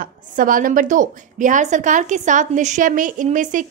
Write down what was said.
सवाल नंबर 2, बिहार सरकार के साथ निश्चय में इनमें से